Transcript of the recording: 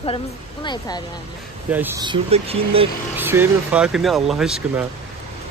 Paramız buna yeter yani. Ya şuradakiyle şu evin farkı ne Allah aşkına?